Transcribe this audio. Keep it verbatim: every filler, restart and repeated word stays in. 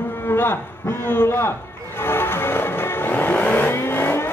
Pula, pula.